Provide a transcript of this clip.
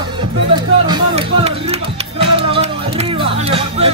¿Dónde está la mano para arriba? La mano arriba.